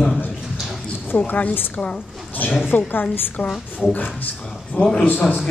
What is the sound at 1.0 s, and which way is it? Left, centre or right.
A woman's voice, left.